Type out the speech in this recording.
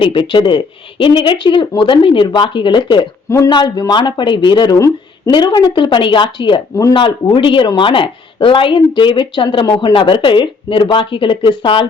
நடைபெற்றது. இந்நிகழ்ச்சியில் முதன்மை நிர்வாகிகளுக்கு முன்னாள் விமானப்படை வீரரும் நிறுவனத்தில் பணியாற்றிய முன்னாள் ஊழியருமான லயன் டேவிட் சந்திரமோகன் அவர்கள் நிர்வாகிகளுக்கு சால்வை.